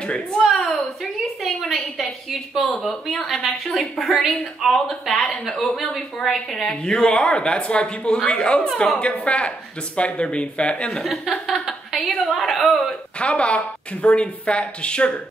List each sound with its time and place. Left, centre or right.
0.0 s speech: centre
1.4 s a woman's voice: centre; by 10.9 s left
11.1 s a woman's voice: centre
13.2 s speech: left